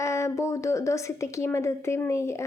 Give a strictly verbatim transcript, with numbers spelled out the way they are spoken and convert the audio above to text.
Був досить такий медитативний.